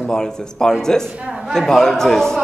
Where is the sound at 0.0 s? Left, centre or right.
Centre.